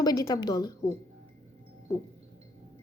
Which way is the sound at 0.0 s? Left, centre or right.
Centre.